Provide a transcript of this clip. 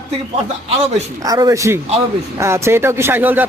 থেকে পার্সেন্ট আরো বেশি। আরো বেশি। আরো বেশি। আচ্ছা, এটাও কি শাহিওয়াল জাত?